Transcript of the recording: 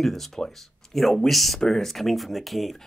To this place. You know, whispers coming from the cave.